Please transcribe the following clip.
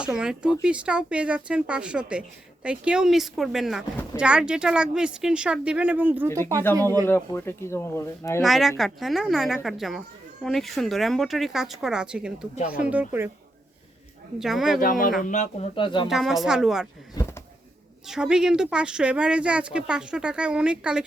মানে টু পিসটাও পেয়ে যাচ্ছেন 500-তে, তাই কেউ মিস করবেন না। যার যেটা লাগবে স্ক্রিনশট দিবেন এবং দ্রুত পাঠিয়ে দিবেন। এটা কি জামা বলে? নায়রা কাট, তাই না? নায়রা কাট জামা অনেক সুন্দর, এমব্রয়ডারি কাজ করা আছে কিন্তু খুব সুন্দর করে জামা এবং ওড়না, কোনোটা জামা সালোয়ার সবই কিন্তু 500। এভারেজে আজকে 500 টাকায় অনেক কালেকশন।